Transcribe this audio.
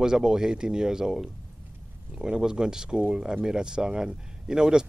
Was about 18 years old. When I was going to school, I made that song, and we just